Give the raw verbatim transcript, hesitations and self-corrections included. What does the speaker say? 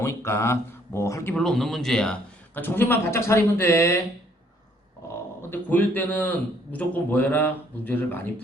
나오니까 뭐 할 게 별로 없는 문제야. 그러니까 정신만 바짝 차리면 돼. 어, 근데 고일 때는 무조건 뭐 해라? 문제를 많이.